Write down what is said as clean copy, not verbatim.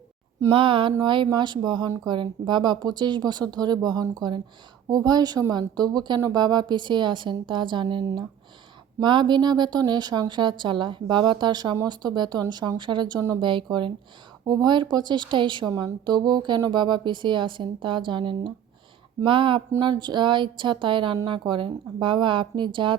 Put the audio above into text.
মা 9 মাস বহন করেন, বাবা 25 বছর ধরে বহন করেন। উভয় সমান, তবু কেন বাবা পিছিয়ে আছেন তা জানেন না। মা বিনা বেতনে সংসার চালায়, বাবা তার সমস্ত বেতন সংসারের জন্য ব্যয় করেন। উভয়ের প্রচেষ্টাই সমান, তবুও কেন বাবা পিছিয়ে আছেন তা জানেন না। মা আপনার যা ইচ্ছা তাই রান্না করেন, বাবা আপনি যা।